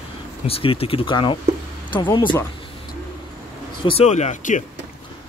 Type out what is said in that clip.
Um inscrito aqui do canal. Então vamos lá. Se você olhar aqui,